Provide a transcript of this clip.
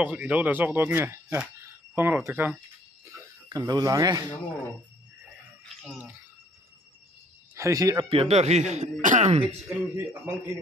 I lo la zawk dawn nge hawng rawh tikhan kan lo lang e. Hei hi a piah ber hi.